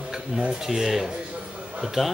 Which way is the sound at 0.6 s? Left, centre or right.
Centre.